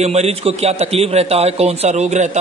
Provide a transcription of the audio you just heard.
ये मरीज को क्या तकलीफ रहता है, कौन सा रोग रहता।